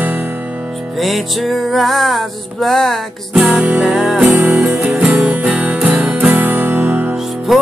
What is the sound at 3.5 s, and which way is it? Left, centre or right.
Music, right.